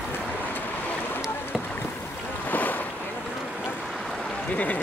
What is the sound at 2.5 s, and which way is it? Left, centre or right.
Boat, left.